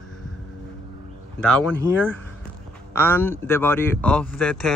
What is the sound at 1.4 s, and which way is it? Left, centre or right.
Speech, centre.